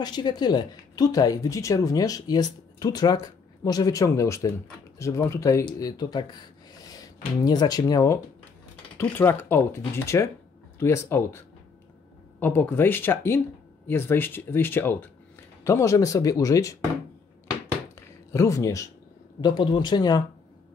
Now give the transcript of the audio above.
Właściwie tyle. Tutaj widzicie, również jest two track. Może wyciągnę już ten, żeby wam tutaj to tak nie zaciemniało. Two track out, widzicie? Tu jest out. Obok wejścia in jest wyjście out. To możemy sobie użyć również do podłączenia.